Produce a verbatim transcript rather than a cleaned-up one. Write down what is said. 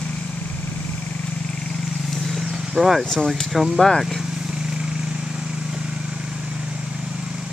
Right, sounds like he's coming back.